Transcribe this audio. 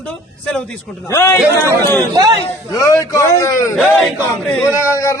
సెలవు తీసుకుంటున్నాం. జై కాంగ్రెస్. జై కాంగ్రెస్. సోనియా గాంధీ గారి.